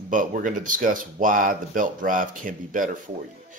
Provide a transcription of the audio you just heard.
But we're going to discuss why the belt drive can be better for you.